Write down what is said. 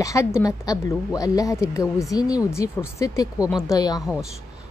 لحد ما اتقابلوا وقال لها تتجوزيني ودي فرصتك وما تضيعهاش.